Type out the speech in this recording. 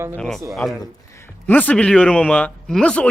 Tamam, var. Anladım. Yani. Nasıl biliyorum ama? Nasıl o